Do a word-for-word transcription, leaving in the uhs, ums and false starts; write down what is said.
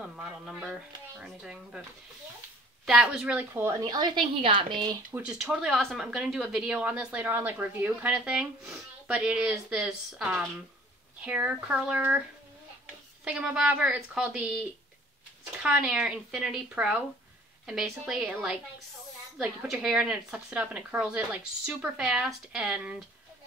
Model number or anything, but that was really cool. And the other thing he got me, which is totally awesome, I'm going to do a video on this later on, like review kind of thing, but it is this um, hair curler thingamabobber. It's called the Conair Infinity Pro, and basically it like, like you put your hair in and it sucks it up and it curls it like super fast, and